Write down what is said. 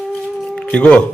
কি গো?